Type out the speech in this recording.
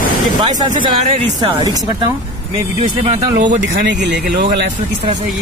ये 22 साल से चला रहे हैं रिक्शा। रिक्शा करता हूँ मैं, वीडियो इसलिए बनाता हूँ लोगों को दिखाने के लिए कि लोगों का लाइफ किस तरह से।